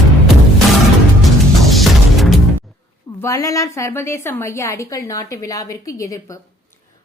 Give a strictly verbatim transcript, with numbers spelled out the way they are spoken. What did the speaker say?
வள்ளலார் சர்வதேச மைய அடிக்கல் நாட்டு விழாவிற்கு எதிர்ப்பு.